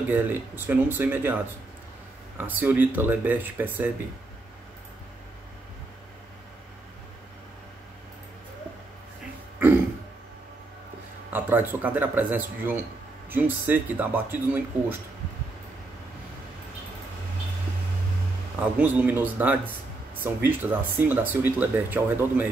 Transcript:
Geller, os fenômenos são imediatos. A senhorita Lebert percebe atrás de sua cadeira a presença de um ser que dá batidos no encosto. Algumas luminosidades são vistas acima da senhorita Lebert, ao redor do médium.